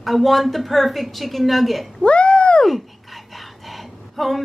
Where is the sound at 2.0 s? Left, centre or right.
Left.